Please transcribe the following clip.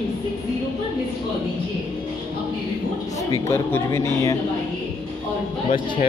Speaker कुछ भी नहीं है, बस 6।